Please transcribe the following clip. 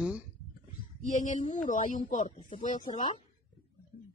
Y en el muro hay un corte, ¿se puede observar?